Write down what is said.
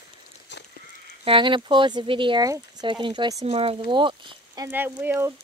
Okay, I'm going to pause the video so we can enjoy some more of the walk. And then we'll